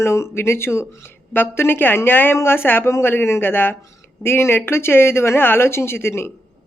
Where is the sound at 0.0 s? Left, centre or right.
Left.